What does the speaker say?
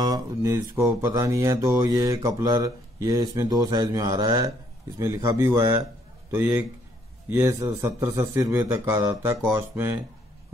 इसको पता नहीं है तो ये कपलर ये इसमें दो साइज में आ रहा है, इसमें लिखा भी हुआ है। तो ये 70 से 80 रुपये तक का आता है कॉस्ट में।